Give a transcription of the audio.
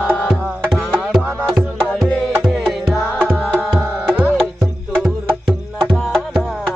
నీ మనసున నేనేనా? చిత్తూరు చిన్నదానా.